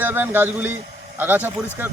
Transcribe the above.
যাবেন গাছগুলি আগাছা পরিষ্কার।